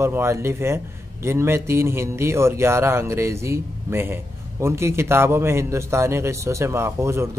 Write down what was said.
मुअल्लिफ़ हैं, जिनमें 3 हिंदी और 11 अंग्रेज़ी में हैं। उनकी किताबों में हिंदुस्तानी किस्सों से माख़ूज़ उर्दू।